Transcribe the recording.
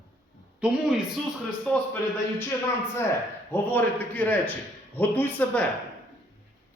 Тому Ісус Христос, передаючи нам це, говорить такі речі: готуй себе.